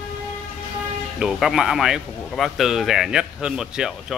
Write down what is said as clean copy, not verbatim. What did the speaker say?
Đủ các mã máy phục vụ các bác từ rẻ nhất hơn 1 triệu cho.